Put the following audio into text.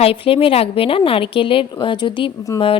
high ফ্লেমে রাখবে না, নারকেলের যদি